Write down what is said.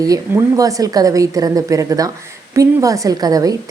முன் வாசல் கதவை திறந்த பிறகுதான் பின் வாசல் கதவை.